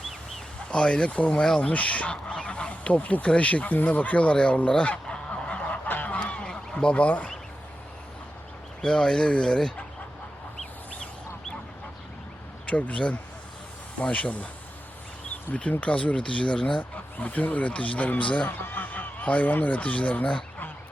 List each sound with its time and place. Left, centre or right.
0.7 s speech: centre
5.9 s fowl: left
8.8 s speech: centre
12.6 s speech: left
15.7 s speech: left
18.4 s speech: left